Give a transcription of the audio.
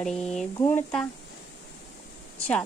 વડે ગુણતા. ચાલો.